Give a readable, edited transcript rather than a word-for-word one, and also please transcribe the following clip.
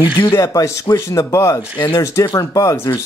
You do that by squishing the bugs, and there's different bugs. There's